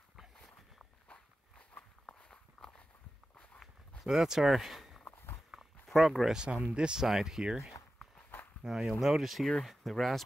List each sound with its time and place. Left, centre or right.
1.7 s walk: left
2.2 s walk: centre
4.0 s speech: centre
5.0 s walk: left
6.0 s speech: centre
6.3 s speech: right
7.0 s speech: centre